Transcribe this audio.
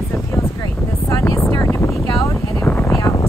It feels great. The sun is starting to peek out and it will be out.